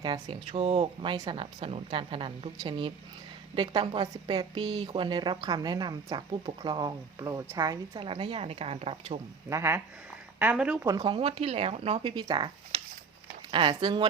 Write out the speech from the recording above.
การเสี่ยงโชค ไม่สนับสนุนการพนันทุกชนิด เด็กต่ำกว่า 18 ปีควรได้รับคำแนะนำจากผู้ปกครอง โปรดใช้วิจารณญาณในการรับชมนะคะ มาดูผลของงวดที่แล้วเนาะพี่พี่จ๋า ซึ่งงวด